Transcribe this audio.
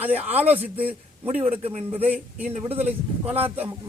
அதை ஆலோசித்து முடிவெடுக்கும் என்பதை இந்த விடுதலை கோலார்.